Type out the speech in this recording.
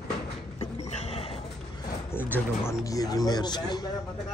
ये जगह बन गई है जी मेयर्स की।